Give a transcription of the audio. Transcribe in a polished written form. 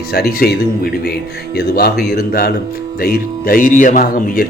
சரி செய்தும் விடுவேன். எதுவாக இருந்தாலும் தைரியமாக முயற்சி.